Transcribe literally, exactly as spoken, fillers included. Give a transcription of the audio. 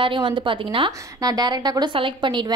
எல்லாரையும் வந்து பார்த்தீங்கன்னா நான் டேரெக்டாக கூட செலக்ட் பண்ணிடுவேன்.